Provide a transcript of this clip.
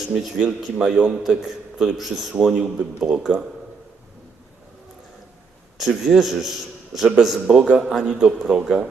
Mieć wielki majątek, który przysłoniłby Boga? Czy wierzysz, że bez Boga ani do proga?